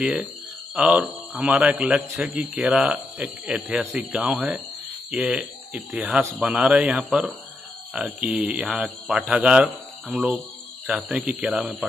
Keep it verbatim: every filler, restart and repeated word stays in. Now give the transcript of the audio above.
और हमारा एक लक्ष्य है कि केरा एक ऐतिहासिक गांव है, ये इतिहास बना रहे यहाँ पर कि यहाँ पाठागार हम लोग चाहते हैं कि केरा में।